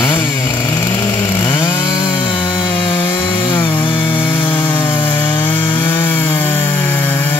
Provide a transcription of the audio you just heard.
(no speech)